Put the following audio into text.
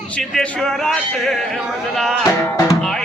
सिद्धेश्वरात मजला.